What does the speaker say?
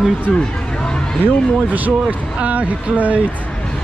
Nu toe. Heel mooi verzorgd, aangekleed.